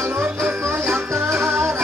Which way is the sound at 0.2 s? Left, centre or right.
Right.